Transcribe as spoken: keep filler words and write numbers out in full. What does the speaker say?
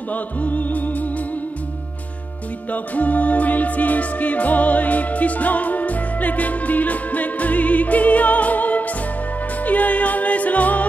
Kuid ta huulil siiski vaikis laul, legendi lõpp me kõigi jaoks jäi alles.